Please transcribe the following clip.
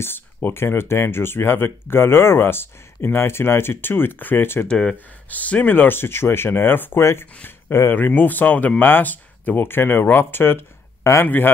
Volcano dangerous. We have the Galeras in 1992. It created a similar situation, an earthquake, removed some of the mass, the volcano erupted, and we had